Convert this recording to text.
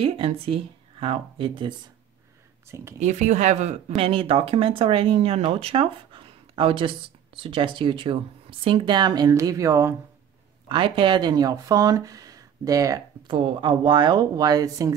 And see how it is syncing. If you have many documents already in your Noteshelf, I would just suggest you to sync them and leave your iPad and your phone there for a while while it syncs.